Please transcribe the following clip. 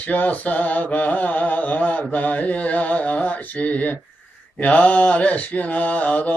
Yaşasa kardeşi, yar eşkina.